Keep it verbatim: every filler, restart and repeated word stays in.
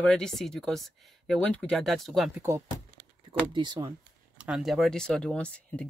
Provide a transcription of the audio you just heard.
Already see it because they went with their dad to go and pick up pick up this one, and they already saw the ones in the.